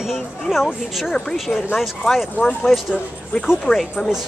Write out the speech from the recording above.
He'd sure appreciate a nice, quiet, warm place to recuperate from his